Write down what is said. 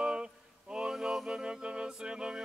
Улюбленим Тебе Синові.